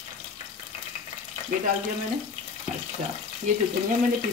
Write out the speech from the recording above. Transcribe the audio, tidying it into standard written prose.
ये डाल दिया मैंने। अच्छा, ये जो धनिया मैंने।